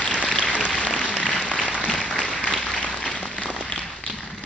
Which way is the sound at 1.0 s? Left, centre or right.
Left.